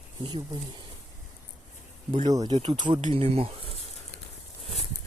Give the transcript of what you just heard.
Йобані. Блядь, а тут води нема.